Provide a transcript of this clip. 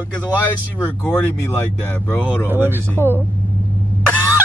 Because why is she recording me like that, bro? Hold on, let me see. Cool.